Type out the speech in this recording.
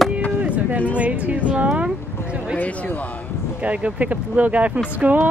You. It's been way too long. Way too long. Gotta go pick up the little guy from school.